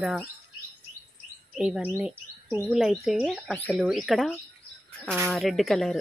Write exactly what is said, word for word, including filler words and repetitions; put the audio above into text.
ఇవన్నీ పువ్వులైతే అసలు ఇక్కడ రెడ్ కలర్.